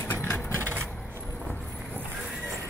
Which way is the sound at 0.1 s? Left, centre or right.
Left.